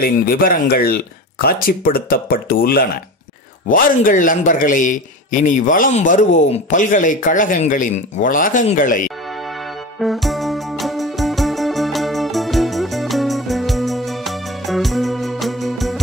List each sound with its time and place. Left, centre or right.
0.0 s a man's voice: left
9.9 s music: centre